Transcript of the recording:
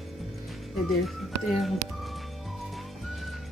ये देख सकते हैं।